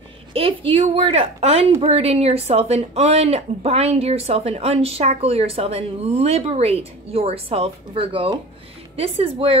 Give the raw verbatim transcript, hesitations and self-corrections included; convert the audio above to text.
If you were to unburden yourself and unbind yourself and unshackle yourself and liberate yourself, Virgo, this is where